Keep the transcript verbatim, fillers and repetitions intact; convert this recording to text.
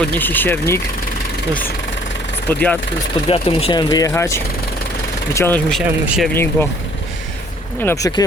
Podniesie siewnik. Już spod, spod wiatru musiałem wyjechać. Wyciągnąć musiałem siewnik, bo nie no, przykryło.